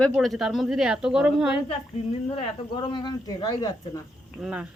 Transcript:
পড়েছে, তার মধ্যে যদি এত গরম হয়, 3 দিন ধরে এত গরম, এখানে টেকাই যাচ্ছে না। না।